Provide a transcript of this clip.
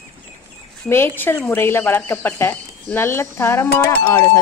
மேய்ச்சல் முறையில் வளர்க்கப்பட்ட நல்ல தரமான ஆடுகள்.